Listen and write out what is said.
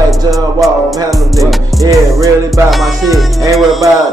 Like John Wall, I'm handling niggas. Yeah, really about my shit. Ain't worried about.